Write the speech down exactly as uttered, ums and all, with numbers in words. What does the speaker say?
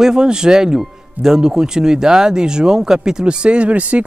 Evangelho, dando continuidade em João capítulo seis, versículo